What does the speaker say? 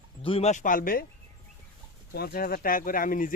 2 মাস পালবে, 50,000 টাকা করে আমি নিজে।